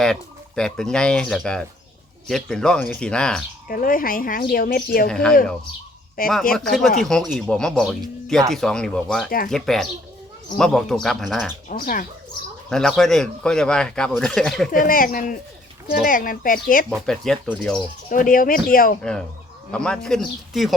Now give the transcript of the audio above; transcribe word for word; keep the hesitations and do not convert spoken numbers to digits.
ดแปดเป็นไงแล้วก็เจ็ดเป็นร่องอย่างสี่หน้า ก็เลยให้หางเดียวเม็ดเดียวคือ ให้หางเดียว แปดเจ็ด มามาขึ้นวันที่หกอีกบอกมาบอกอีกเที่ยที่สองนี่บอกว่า จ้ะ เจ็ดแปดมาบอกตัวกลับหันหน้า อ๋อค่ะ นั่นเราค่อยได้ค่อยได้ว่ากลับเอาเด้อ เทื่อแรกนั้นเทื่อแรกนั้นแปดเจ็ด บอกแปดเจ็ดตัวเดียว ตัวเดียวเม็ดเดียว เออประมาณขึ้นที่